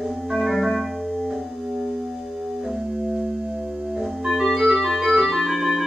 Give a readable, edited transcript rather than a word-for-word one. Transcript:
(no speech)